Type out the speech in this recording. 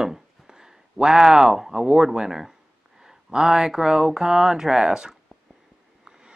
Wow, award winner. Micro contrast.